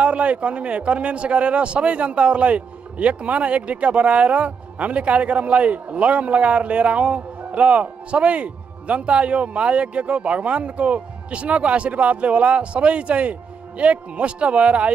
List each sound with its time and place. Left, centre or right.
0.0 s a man's voice: right